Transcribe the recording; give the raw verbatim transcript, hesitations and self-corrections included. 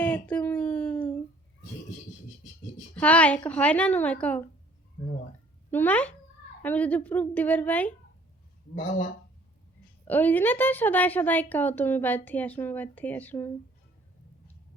তুমি হয় হয় না নুমাই কও? নুমাই, আমি যদি প্রুফ দিবার পাই। বালা। ওই দিনে তো সদাই সদাই কও তুমি বাড়ি আসমু, বাড়ি আসমু।